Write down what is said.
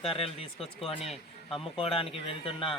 కర్రలు తీసుకొచ్చుకొని అమ్ముకోవడానికి వెళ్తున్న.